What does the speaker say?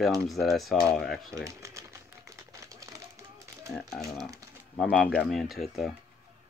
Films that I saw, actually. I don't know. My mom got me into it, though.